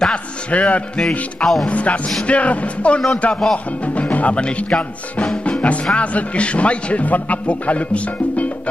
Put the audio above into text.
Das hört nicht auf, das stirbt ununterbrochen, aber nicht ganz. Das faselt geschmeichelt von Apokalypse.